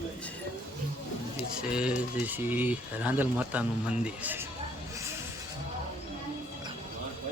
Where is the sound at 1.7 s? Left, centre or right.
Centre.